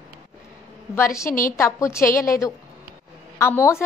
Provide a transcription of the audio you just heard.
వర్షిని తప్పు చేయలేదు. ఆ మోస.